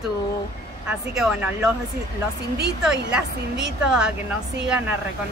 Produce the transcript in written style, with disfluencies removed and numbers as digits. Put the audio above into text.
Así que bueno, los invito y las invito a que nos sigan, a reconocer.